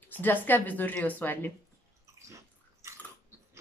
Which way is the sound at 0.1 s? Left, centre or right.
Left.